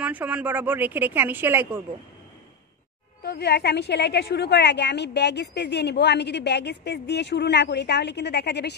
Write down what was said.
সমান সমান বরাবর রেখে রেখে আমি সেলাই করব। তো ভিউয়ার্স, আমি সেলাইটা শুরু করার আগে আমি ব্যাক স্পেস দিয়ে নিব। আমি যদি ব্যাক স্পেস দিয়ে শুরু না করি তাহলে কিন্তু দেখা যাবে।